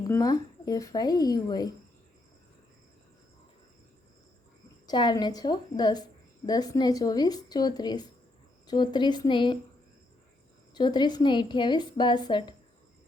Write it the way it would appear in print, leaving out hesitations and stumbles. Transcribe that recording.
Sigma FI UI. 4 ને 6 10, 10 ને 24 34, 34 ને 28 62.